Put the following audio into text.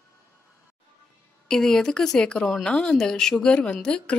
இது எதுக்கு சேர்க்குறோன்னா அந்த சுகர் வந்து